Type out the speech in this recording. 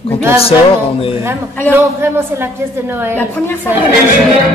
Quand on sort, on est... Vraiment. Alors, non, vraiment, c'est la pièce de Noël. La première fois qu'on a joué.